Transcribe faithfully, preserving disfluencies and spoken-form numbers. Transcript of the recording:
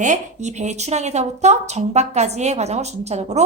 이 배의 출항에서부터 정박까지의 과정을 순차적으로.